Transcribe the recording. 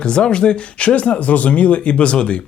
Завжди чесно, зрозуміло і без води.